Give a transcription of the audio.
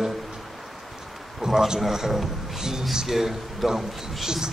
Popatrzmy na hełm. Chińskie domki. Wszystkie.